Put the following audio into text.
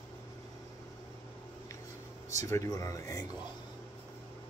See if I do it on an angle.